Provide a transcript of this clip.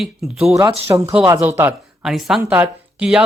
जोरात शंख वाजवतात आणि सांगतात की या.